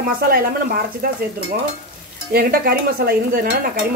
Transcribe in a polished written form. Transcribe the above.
மசாலா எல்லாமே நம்ம அரைச்சி தான் சேர்த்துருக்கோம். என்கிட்ட கறி மசாலா இருந்ததுனால நான் கறி